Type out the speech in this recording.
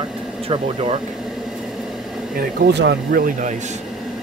Turbodork, and it goes on really nice.